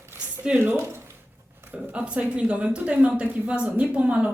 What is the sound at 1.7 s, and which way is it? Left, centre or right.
A woman's voice, centre.